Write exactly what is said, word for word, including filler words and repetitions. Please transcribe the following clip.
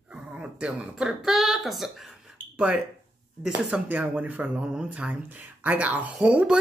I don't think I'm gonna put it back. But this is something I wanted for a long, long time. I got a whole bunch.